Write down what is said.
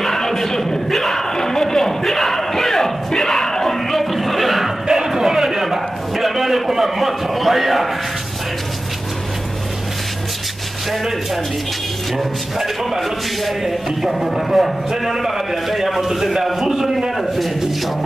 Bima! Moto. Bima! Fire! Bima! Ekoma bilamba. Bilamba wana ekoma moto. Fire! Lelo ezambi. Kadi bo baloti ngai ye. Likambo papa. Se nalobaka bilamba ya moto te, ndavuzoli ngai na se. Likambo.